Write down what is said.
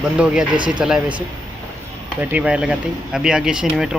बंद हो गया जैसे चला है वैसे बैटरी वायर लगाते ही। अभी आगे से इन्वर्टर।